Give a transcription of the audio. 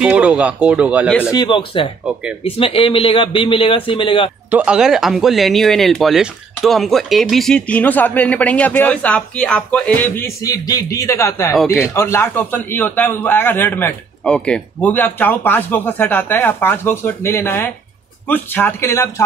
Code होगा, code होगा अलग अलग। ये सी बॉक्स है। ओके। इसमें ए मिलेगा, बी मिलेगा, सी मिलेगा। तो अगर हमको लेनी हो नेल पॉलिश तो हमको A B C तीनों साथ में लेने पड़ेंगे या फिर चॉइस आपकी, आपको A B C D, D तक आता है। Okay. D और last option E होता है, वो आएगा red mat. Okay. वो भी आप चाहो 5 बॉक्स का सेट आता है, आप 5 बॉक्स सेट नहीं लेना है, कुछ छाट के लेना।